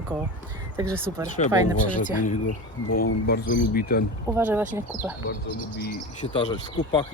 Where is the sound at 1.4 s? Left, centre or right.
Left.